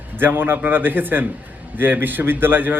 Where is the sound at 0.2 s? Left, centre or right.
Right.